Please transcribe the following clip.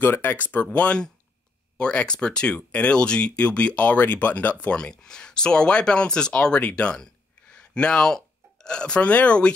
Go to expert 1 or expert 2, and it'll be already buttoned up for me. So our white balance is already done. Now, from there, we